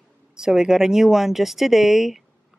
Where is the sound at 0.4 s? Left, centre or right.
Centre.